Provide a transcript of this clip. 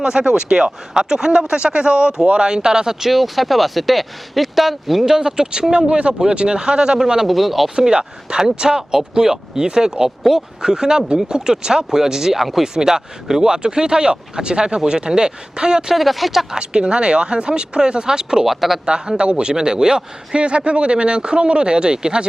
한번 살펴보실게요. 앞쪽 휀다부터 시작해서 도어 라인 따라서 쭉 살펴봤을 때 일단 운전석 쪽 측면부에서 보여지는 하자 잡을 만한 부분은 없습니다. 단차 없고요. 이색 없고 그 흔한 문콕조차 보여지지 않고 있습니다. 그리고 앞쪽 휠 타이어 같이 살펴보실 텐데 타이어 tread가 살짝 아쉽기는 하네요. 한 30%에서 40% 왔다 갔다 한다고 보시면 되고요. 휠 살펴보게 되면은 크롬으로 되어져 있긴 하지만